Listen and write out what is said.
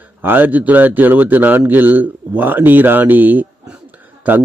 1974இல் Vani Rani.